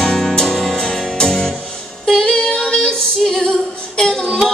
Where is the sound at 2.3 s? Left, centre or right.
Left.